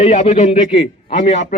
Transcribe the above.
এই আবেদন রেখে আমি আপনার।